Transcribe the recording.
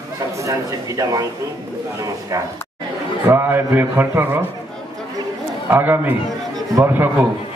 सबको से बिदा मांगतु। नमस्कार। र आय व्यय खर्च र आगामी वर्षको।